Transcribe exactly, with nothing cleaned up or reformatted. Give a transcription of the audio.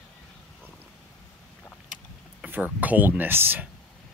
For coldness.